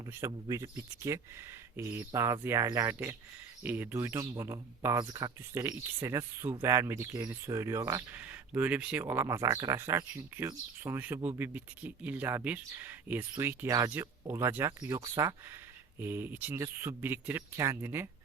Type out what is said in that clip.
Sonuçta bu bir bitki. Bazı yerlerde duydum bunu. Bazı kaktüslere 2 sene su vermediklerini söylüyorlar. Böyle bir şey olamaz arkadaşlar. Çünkü sonuçta bu bir bitki, illa bir su ihtiyacı olacak. Yoksa içinde su biriktirip kendini